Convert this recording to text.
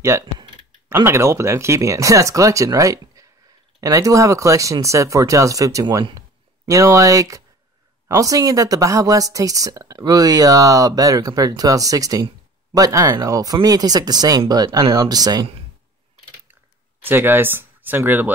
Yet. I'm not gonna open it, I'm keeping it. That's collection, right? And I do have a collection set for 2015 one. You know, like, I was thinking that the Baja Blast tastes really better compared to 2016. But I don't know. For me, it tastes like the same, but I don't know, I'm just saying. So yeah, guys, Sangria.